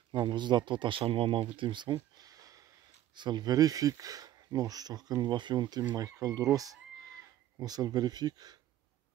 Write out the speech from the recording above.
L-am văzut, dar tot așa nu am avut timp să-l verific. Nu știu, când va fi un timp mai călduros, o să-l verific.